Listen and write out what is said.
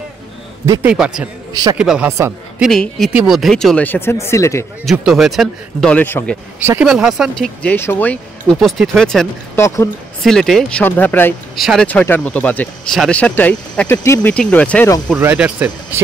দেখতেই পাচ্ছেন সাকিব আল হাসান, তিনি ইতিমধ্যেই চলে এসেছেন সিলেটে, যুক্ত হয়েছেন দলের সঙ্গে। সাকিব আল হাসান ঠিক যেই সময় উপস্থিত হয়েছেন তখন সিলেটে সন্ধ্যা প্রায় 6:30টার মতো বাজে। 7:30টায় একটা টিম মিটিং রয়েছে রংপুর রাইডার্সের।